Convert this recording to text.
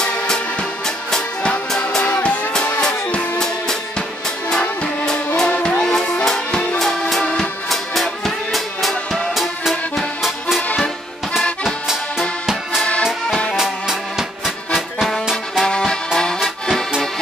Zabrałaś moje sny,